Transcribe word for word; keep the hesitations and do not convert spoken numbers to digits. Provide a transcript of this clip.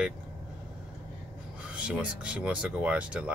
She wants she wants to go watch the.